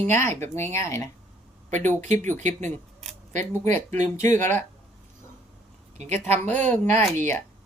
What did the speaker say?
ง่ายๆแบบง่ายๆนะ ไปดูคลิปอยู่คลิปหนึ่ง Facebook เนี่ยลืมชื่อเขาแล้ว เห็นแกทำเออง่ายดีอ่ะ